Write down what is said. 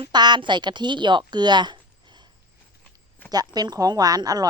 ตาลใส่กะทิเหยาะเกลือ จะเป็นของหวานอร่อย